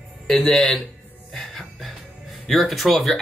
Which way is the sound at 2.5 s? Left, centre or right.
Centre.